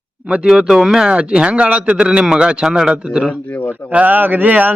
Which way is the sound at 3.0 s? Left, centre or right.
Right.